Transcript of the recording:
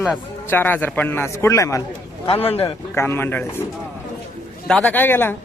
4050. कुठला आहे माल? कानमंडळ. कान मंडळ. दादा, काय गेला?